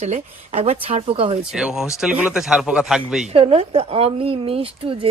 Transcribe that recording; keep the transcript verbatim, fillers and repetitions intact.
একবার ছাড় পোকা হয়েছিল। হোস্টেলগুলোতে ছাড় পোকা থাকবেই। শোনো তো, আমি মিষ্টু।